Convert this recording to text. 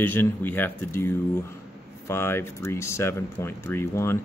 We have to do 537.31.